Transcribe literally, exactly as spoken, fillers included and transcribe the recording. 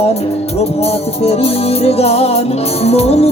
প্রভাত ফেরির গান, মন।